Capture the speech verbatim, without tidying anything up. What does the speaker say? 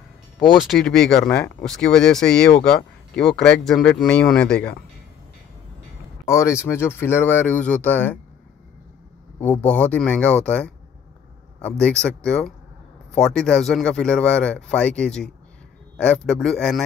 Post heat भी करना है। उसकी वजह से ये होगा कि वो क्रैक जनरेट नहीं होने देगा। और इसमें जो filler wire use होता है वो बहुत ही महंगा होता है। आप देख सकते हो फोर्टी थाउजेंड का फिलर वायर है, five K G F W N I.